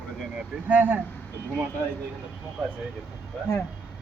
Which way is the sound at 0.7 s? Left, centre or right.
Right.